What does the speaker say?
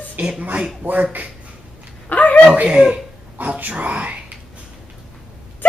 It might work. I help you. Okay, I'll try.